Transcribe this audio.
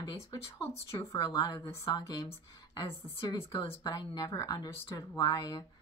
Base, which holds true for a lot of the Saw games as the series goes, but I never understood why.